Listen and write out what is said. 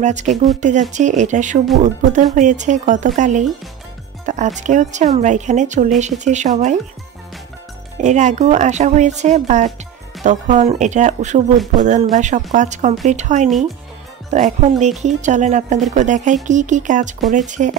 আমরা আজকে ঘুরতে যাচ্ছি, এটা শুভ উদ্বোধন হয়েছে গতকালেই। তো আজকে হচ্ছে আমরা এখানে চলে এসেছি সবাই। এর আগেও আসা হয়েছে, বাট তখন এটা শুভ উদ্বোধন বা সব কাজ কমপ্লিট হয়নি। তো এখন দেখি, চলেন আপনাদেরকে দেখাই কি কি কাজ করেছে।